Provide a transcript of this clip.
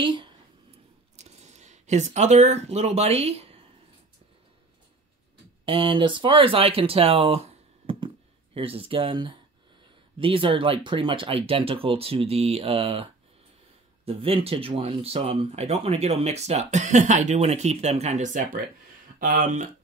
His other little buddy. And as far as I can tell, here's his gun. These are like pretty much identical to the vintage one, so I don't want to get them mixed up. I do want to keep them kind of separate.